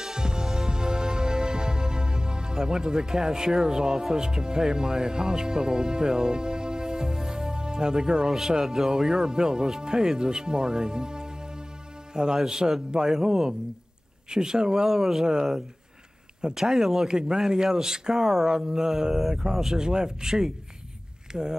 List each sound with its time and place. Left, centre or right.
0.0 s music: centre
12.1 s a man's voice: centre
16.6 s speech: centre
17.1 s speech: right
19.8 s speech: centre